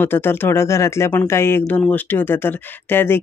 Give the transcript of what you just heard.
होतं, तर थोडं घरातल्या पण काही एक दोन गोष्टी होत्या, तर त्या देखील.